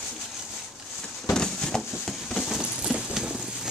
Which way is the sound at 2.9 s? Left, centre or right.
Centre.